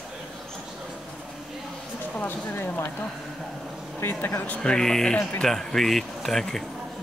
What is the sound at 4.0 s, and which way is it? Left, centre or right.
Speech, left.